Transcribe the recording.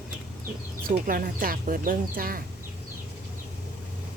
สุกแล้วนะจ้าเปิดเบิ้งจ้า